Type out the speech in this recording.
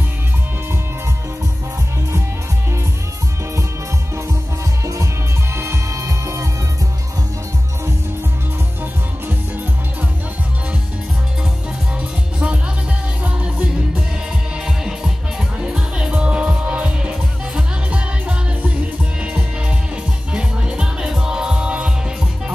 Solamente vengo a decirte que mañana me voy. Solamente vengo a decirte que mañana me voy.